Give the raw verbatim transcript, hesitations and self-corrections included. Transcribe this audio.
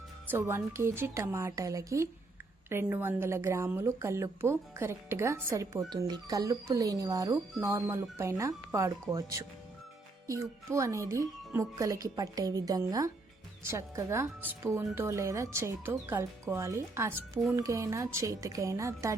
So one KG టమాటాలకి రెండు వందల గ్రాములు కల్లుప్పు కరెక్ట్గా సరిపోతుంది. కల్లుప్పు లేని వారు నార్మల్ ఉప్పు అయినా వాడుకోవచ్చు. ఈ ఉప్పు అనేది ముక్కలకి పట్టే విధంగా చక్కగా స్పూన్తో లేదా చేతితో కలుపుకోవాలి. ఆ స్పూన్కైనా చేతికైనా తడి.